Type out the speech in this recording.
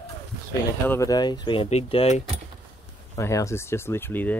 It's been a hell of a day, it's been a big day. My house is just literally there.